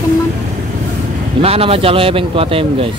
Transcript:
Imana manjalo hepeng tu ATM, guys.